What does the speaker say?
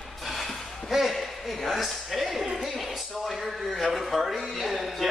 Hey guys. Hey. Hey, so I heard you're having a party. And,